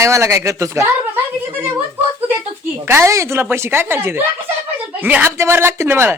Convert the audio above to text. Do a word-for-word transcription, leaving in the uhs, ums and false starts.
काय मला काय करतोस का? दहा रुपये मागितले तर ते वचकू वचकू देतोच की. काय रे तुला पैसे काय करायचे रे? तुला कशाला पाहिजे पैसे? मी हप्ते भर लागतील ना मला.